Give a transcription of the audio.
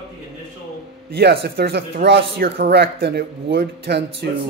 Yes, if there's a thrust, you're correct, then it would tend to.